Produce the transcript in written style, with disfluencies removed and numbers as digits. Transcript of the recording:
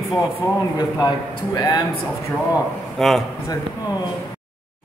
For a phone with like 2 amps of draw. Ah. I was like, oh.